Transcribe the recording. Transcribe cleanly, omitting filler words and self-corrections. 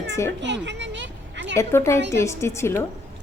এতটাই টেস্টি ছিল।